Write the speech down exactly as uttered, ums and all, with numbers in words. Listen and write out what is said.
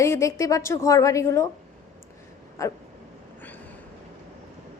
এদিকে দেখতে পাচ্ছ ঘর বাড়িগুলো। আর।